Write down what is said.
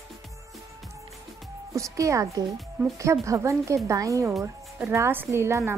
उसके आगे मुख्य भवन के दाईं ओर रासलीला।